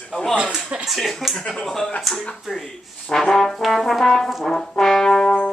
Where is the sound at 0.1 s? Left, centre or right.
Centre.